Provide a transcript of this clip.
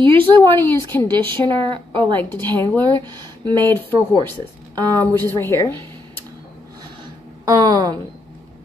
You usually want to use conditioner or like detangler made for horses, which is right here.